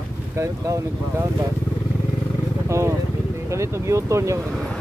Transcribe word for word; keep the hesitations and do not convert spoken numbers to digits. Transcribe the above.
Kahit taon nagkaon ba? Oh, kalit og U-turn yung.